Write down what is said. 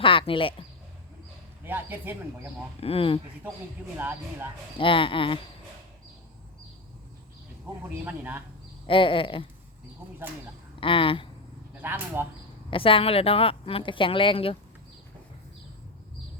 ผากนี่แหละ ระยะ 7 เซนมันบ่ยะหมอ อืม ก็สิตกนี่อยู่นี่ล่ะ อยู่นี่ล่ะ ก็สิคุ้มพอดีมันนี่นะ เออ เออ เออ สิคุ้มอยู่ซ้ำนี่ล่ะ กระซ้างมันบ่ กระซ้างมาแล้วเนาะ มันก็แข็งแรงอยู่